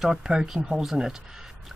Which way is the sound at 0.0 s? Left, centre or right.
Centre.